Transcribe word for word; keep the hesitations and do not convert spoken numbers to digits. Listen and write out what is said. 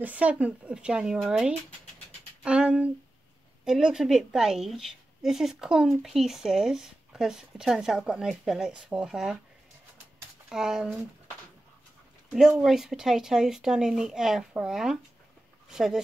The seventh of January, and it looks a bit beige. This is corn pieces, because it turns out I've got no fillets for her. Um, little roast potatoes done in the air fryer. So there's